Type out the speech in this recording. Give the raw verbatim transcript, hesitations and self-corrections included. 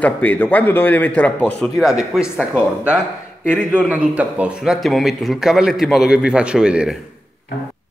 Tappeto. Quando dovete mettere a posto, tirate questa corda e ritorna tutto a posto. Un attimo metto sul cavalletto in modo che vi faccio vedere.